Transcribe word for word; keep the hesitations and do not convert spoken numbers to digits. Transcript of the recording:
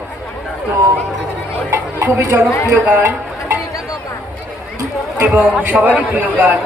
তো খুবই জনপ্রিয় গান এবং সবারই প্রিয় গান।